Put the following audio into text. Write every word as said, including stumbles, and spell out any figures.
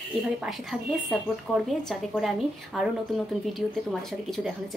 এভাবে পাশে থাকবে, সাপোর্ট করবে, যাতে করে আমি আরও নতুন নতুন ভিডিওতে তোমাদের সাথে কিছু দেখানোর।